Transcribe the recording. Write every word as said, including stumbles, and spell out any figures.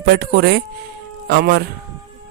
করে আমার।